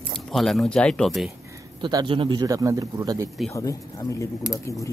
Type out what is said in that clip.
ফলানো যায় টবে। তো তার জন্য ভিডিওটা আপনাদের পুরোটা দেখতেই হবে। আমি লেবুগুলোকে ঘুরিয়ে।